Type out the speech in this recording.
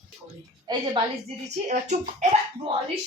এই যে বালিশ দিয়ে দিচ্ছি, এবার চুপ, এবার বালিশ।